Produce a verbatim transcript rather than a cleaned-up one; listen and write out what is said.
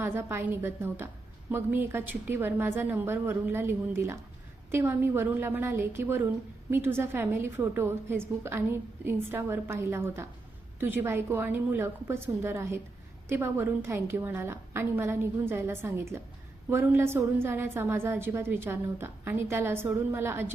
माझा पाय निघत नव्हता. मग मी एका चिठ्ठीवर माझा नंबर वरुणला लिहून दिला. तेव्हा मी वरुणला म्हणाले की वरुण, मी तुझा फॅमिली फोटो फेसबुक आणि इन्स्टावर पाहिला होता. तुझी बायको आणि मुलं खूपच सुंदर आहेत. तेव्हा वरुण thank you म्हणाला आणि मला निघून जायला सांगितलं. वरुणला सोडून जाण्याचा माझा अजिबात विचार नव्हता आणि त्याला सोडून मला.